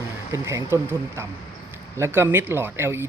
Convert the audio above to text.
เป็นแผงต้นทุนต่ำ แล้วก็เม็ดหลอด LED